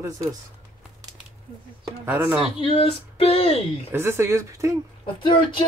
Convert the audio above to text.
What is this? I don't know. It's a USB. Is this a USB thing? A third.